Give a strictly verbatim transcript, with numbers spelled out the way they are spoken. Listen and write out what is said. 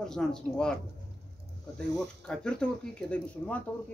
ځان ذمہوار ده. که دی ووټ کافر ته ورکوي، که دی مسلمان ته ورکوي.